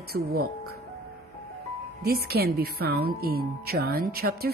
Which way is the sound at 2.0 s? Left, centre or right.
Right.